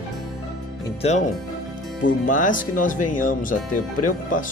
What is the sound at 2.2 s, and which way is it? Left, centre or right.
Speech, left.